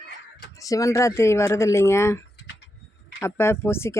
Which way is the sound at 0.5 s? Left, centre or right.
Centre.